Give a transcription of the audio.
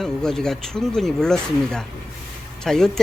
우거지가 충분히 물렀습니다. 자, 요때.